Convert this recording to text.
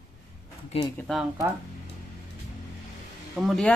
Oke, kita angkat. Kemudian.